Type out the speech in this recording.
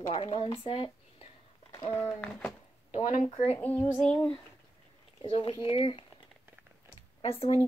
Watermelon set. The one I'm currently using is over here. That's the one you